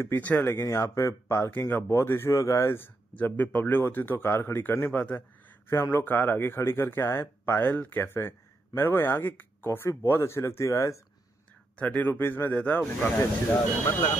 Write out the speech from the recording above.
पीछे है, लेकिन यहाँ पे पार्किंग का बहुत इशू है गाइस। जब भी पब्लिक होती तो कार खड़ी कर नहीं पाते। फिर हम लोग कार आगे खड़ी करके आए पायल कैफ़े। मेरे को यहाँ की कॉफ़ी बहुत अच्छी लगती है गाइस, 30 रुपीज़ में देता है, काफ़ी अच्छी देता है।